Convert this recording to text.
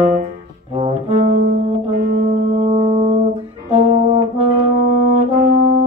(no speech)